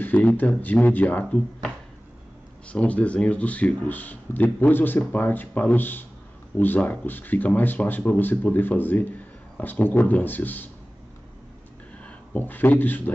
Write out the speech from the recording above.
Feita de imediato são os desenhos dos círculos. Depois você parte para os arcos, que fica mais fácil para você poder fazer as concordâncias. Bom, feito isso.